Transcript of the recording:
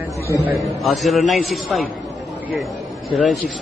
Oh, 0965. Sige. 0965.